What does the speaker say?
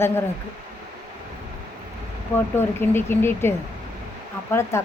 வதங்குறதுக்கு. போட்டு ஒரு கிண்டி கிண்டிட்டு அப்புறம்.